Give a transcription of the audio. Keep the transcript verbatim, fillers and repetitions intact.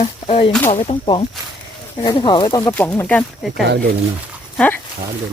เออยังถอดไว้ต้องป๋อง แล้วก็จะถอดไว้ตรงกระป๋องเหมือนกันไกล ขาโดนแล้วนะ ๆฮะ ขาโดน.